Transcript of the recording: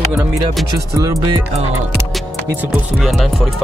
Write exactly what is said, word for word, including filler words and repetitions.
We're gonna meet up in just a little bit. Uh, it's supposed to be at nine forty-five.